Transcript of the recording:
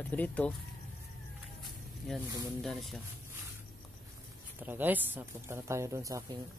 Dito, yan, gumanda na siya. Tara guys, punta na tayo doon sa aking